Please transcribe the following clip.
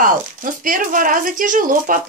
Но с первого раза тяжело попасть.